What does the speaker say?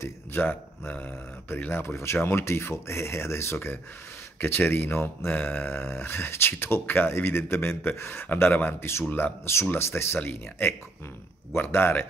Già per il Napoli facevamo il tifo e adesso che c'è Rino ci tocca evidentemente andare avanti sulla stessa linea. Ecco, guardare.